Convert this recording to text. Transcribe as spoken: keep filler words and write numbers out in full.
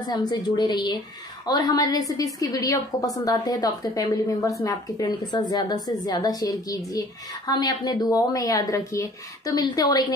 से हमसे जुड़े रहिए। और हमारी रेसिपीज़ की वीडियो आपको पसंद आते हैं तो आपके फैमिली मेम्बर्स में, आपके फ्रेंड के साथ ज़्यादा से ज़्यादा शेयर कीजिए। हमें अपने दुआओं में याद रखिए। तो मिलते हैं और एक।